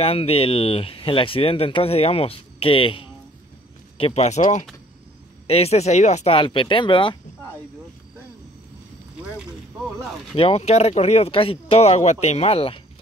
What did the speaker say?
Grande el accidente entonces, digamos, que pasó. Este se ha ido hasta el Petén, ¿verdad? Ay, Dios, huevo, en todos lados. Digamos que ha recorrido casi toda Guatemala.